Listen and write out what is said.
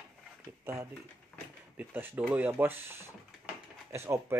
Kita dites dulu ya bos. SOP.